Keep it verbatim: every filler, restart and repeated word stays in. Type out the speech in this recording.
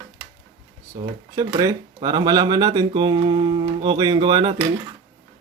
So, syempre, para malaman natin kung okay yung gawa natin,